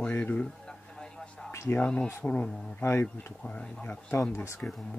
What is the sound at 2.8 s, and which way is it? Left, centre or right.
Speech, left.